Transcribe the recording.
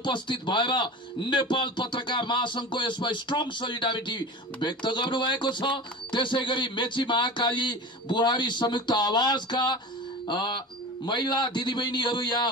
उपस्थित भएर नेपाल पत्रकार महासंघको यसमा स्ट्रङ सोलिडारिटी व्यक्त गर्नुभएको छ। त्यसैगरी मेची महाकाली बुहारी संयुक्त आवाजका महिला दिदीबहिनीहरू यहाँ।